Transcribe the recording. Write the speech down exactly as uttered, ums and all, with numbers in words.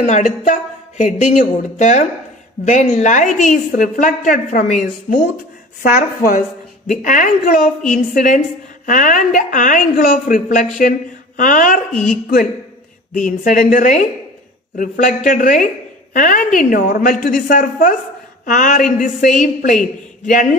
അടുത്ത heading കൊടുത്ത് when light is reflected from a smooth surface, the angle of incidence and angle of reflection are equal. The incident ray, reflected ray and normal to the surface are in the same plane. രണ്ട്.